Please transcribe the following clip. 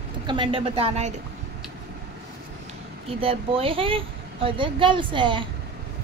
तो कमेंट में बताना है। देखो इधर बॉय है और इधर गर्ल्स है।